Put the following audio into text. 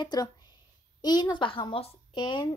Metro y nos bajamos en